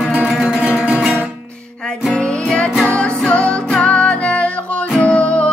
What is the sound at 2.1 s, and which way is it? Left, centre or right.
Music, centre.